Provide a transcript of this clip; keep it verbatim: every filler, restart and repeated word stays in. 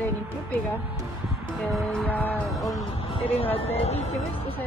Treeningklubiga ja on erinevad tiitlivõistlused.